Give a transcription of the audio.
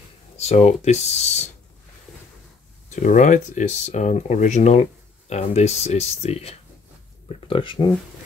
So this to the right is an original, and this is the reproduction.